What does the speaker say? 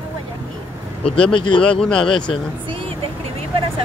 Guayaquil. Usted me escribió algunas veces, ¿no? Sí, te escribí para saber.